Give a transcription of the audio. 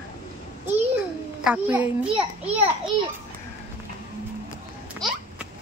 काकू येईन.